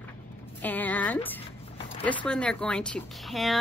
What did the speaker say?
And this one they're going to